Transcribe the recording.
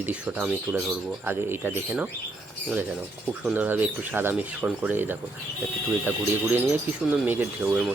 দৃশ্যটা আমি তুলে ধরবো। আগে এইটা দেখে নাও, দেখে নাও খুব সুন্দরভাবে একটু সাদা মিশ্রণ করে, এই দেখো একটু তুলিটা ঘুরিয়ে ঘুরিয়ে নিয়ে কী সুন্দর মেঘের ঢেউয়ের মতো।